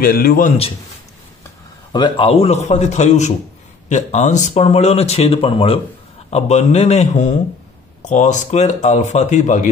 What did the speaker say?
Value one છે. હવે આવું લખવાથી થયું શું કે અંશ પણ મળ્યો અને છેદ પણ મળ્યો. આ બંનેને હું કોસ સ્ક્વેર આલ્ફાથી ભાગી.